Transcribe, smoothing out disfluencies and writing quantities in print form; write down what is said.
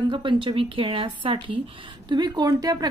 रंगपंचमी खेळण्यासाठी तुम्ही कोणत्या